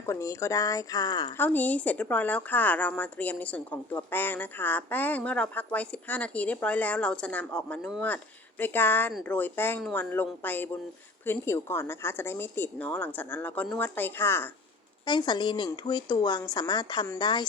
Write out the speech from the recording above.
กว่านี้ก็ได้ค่ะ เท่านี้เสร็จเรียบร้อยแล้วค่ะ เรามาเตรียมในส่วนของตัวแป้งนะคะ แป้งเมื่อเราพักไว้ 15 นาทีเรียบร้อยแล้ว เราจะนำออกมานวด โดยการโรยแป้งนวลลงไปบนพื้นผิวก่อนนะคะ จะได้ไม่ติดเนาะ หลังจากนั้นเราก็นวดไปค่ะ แป้งสาลี1ถ้วยตวงสามารถทำได้